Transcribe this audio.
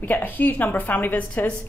We get a huge number of family visitors.